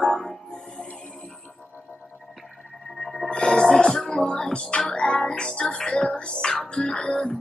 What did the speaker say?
Is it too much to ask to feel something real?